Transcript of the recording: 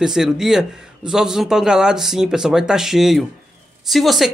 Terceiro dia, os ovos vão estar galados sim, pessoal, vai estar cheio. Se você